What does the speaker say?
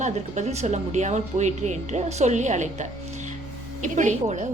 அதற்கு பதில் சொல்ல முடியாமல் போயிற்று என்று சொல்லி அழைத்தார். இப்படி போல.